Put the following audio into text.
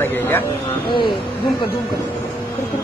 क्या? झूम कर, झूम कर.